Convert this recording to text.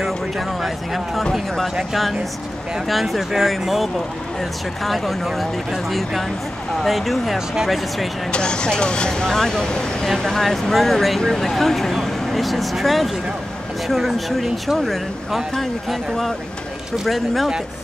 Overgeneralizing. I'm talking about the guns. The guns are very mobile, as Chicago knows, because these guns, they do have registration and gun control in Chicago. They have the highest murder rate in the country. It's just tragic. Children shooting children and all kinds. You can't go out for bread and milk.